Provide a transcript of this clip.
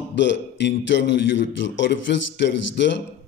The internal urethral orifice, there is the